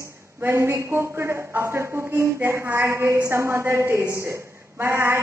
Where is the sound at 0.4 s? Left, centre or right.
Right.